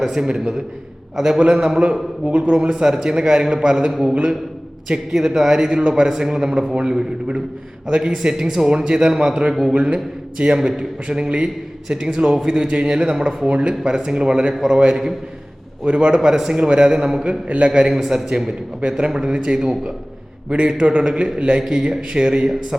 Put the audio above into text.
പരസ്യം വരുന്നത്. അതേപോലെ നമ്മൾ ഗൂഗിൾ ക്രോമിൽ സെർച്ച് ചെയ്യുന്ന കാര്യങ്ങൾ പലതും ഗൂഗിൾ ചെക്ക് ചെയ്തിട്ട് ആ രീതിയിലുള്ള പരസ്യങ്ങൾ നമ്മുടെ ഫോണിൽ വിടും. അതൊക്കെ ഈ സെറ്റിങ്സ് ഓൺ ചെയ്താൽ മാത്രമേ ഗൂഗിളിന് ചെയ്യാൻ പറ്റൂ. പക്ഷേ നിങ്ങൾ ഈ സെറ്റിങ്സിൽ ഓഫ് ചെയ്ത് വെച്ച് കഴിഞ്ഞാൽ നമ്മുടെ ഫോണിൽ പരസ്യങ്ങൾ വളരെ കുറവായിരിക്കും. ഒരുപാട് പരസ്യങ്ങൾ വരാതെ നമുക്ക് എല്ലാ കാര്യങ്ങളും സെർച്ച് ചെയ്യാൻ പറ്റും. അപ്പോൾ എത്രയും പെട്ടെന്ന് ചെയ്ത് നോക്കുക. വീഡിയോ ഇഷ്ടമായിട്ടുണ്ടെങ്കിൽ ലൈക്ക് ചെയ്യുക, ഷെയർ ചെയ്യുക.